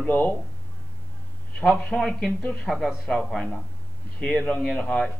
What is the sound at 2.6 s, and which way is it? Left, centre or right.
Speech, centre.